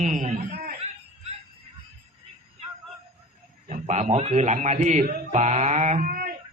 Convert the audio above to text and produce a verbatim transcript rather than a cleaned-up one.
อย่างป๋าหมอคือหลังมาที่ป๋า